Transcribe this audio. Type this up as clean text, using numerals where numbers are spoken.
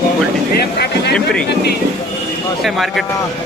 गोल्टी पिंपरी काय मार्केट?